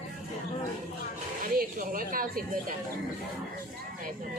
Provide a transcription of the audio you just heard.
อันนี้290เลยจ้ะ ใส่